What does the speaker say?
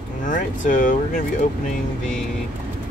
Alright, so we're going to be opening the